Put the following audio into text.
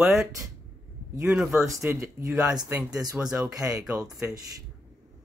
What universe did you guys think this was okay, Goldfish?